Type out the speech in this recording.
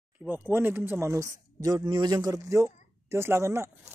की बा कोण आहे तुमचा माणूस जो नियोजन करतो, तोच लागेल ना.